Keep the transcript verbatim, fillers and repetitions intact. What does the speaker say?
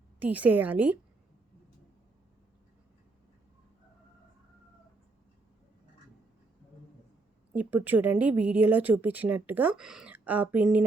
తీసేయాలి. ఇప్పుడు చూడండి, వీడియోలో చూపించినట్టుగా ఆ పిండిని.